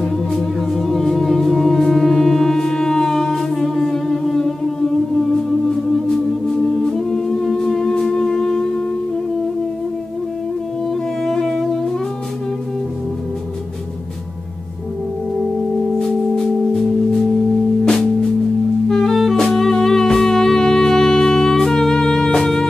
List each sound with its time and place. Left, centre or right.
0.0 s music: centre
6.0 s music: centre
11.2 s music: centre
16.0 s singing bowl: centre
18.9 s music: centre